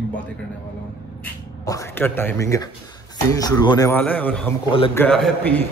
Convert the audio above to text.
बातें करने वाला हूँ। क्या टाइमिंग है, सीन शुरू होने वाला है और हमको लग गया है पी।